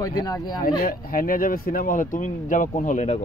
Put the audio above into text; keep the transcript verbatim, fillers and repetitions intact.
কয়দিন আগে হ্যাঁ নিয়ে যাবে সিনেমা হলে, তুমি যাবা কোন হলে এটা?